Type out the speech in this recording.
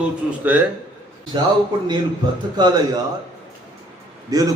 చూస్తే సేవకుడు నేను బ్రతకాలయ్యా, నేను.